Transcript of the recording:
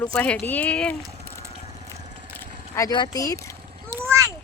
ઉપર હેડીએ. આ જો આ તીર્થ.